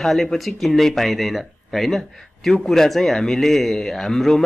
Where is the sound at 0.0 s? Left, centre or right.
Centre.